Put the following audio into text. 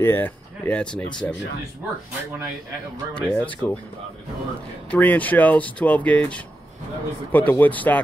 Yeah, it's an 870. It just worked right when I said Yeah, that's cool. something about it. It worked. 3-inch shells, 12 gauge. Put the wood stock.